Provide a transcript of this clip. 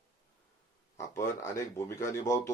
आपण अनेक भूमिका निभावतो.